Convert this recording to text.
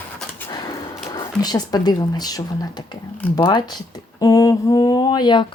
Ну, зараз подивимось, що воно таке. Бачите? Ого, як.